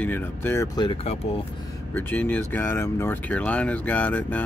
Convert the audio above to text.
Seen it up there, played a couple. Virginia's got them, North Carolina's got it now.